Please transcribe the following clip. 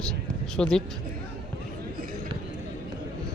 Sudip.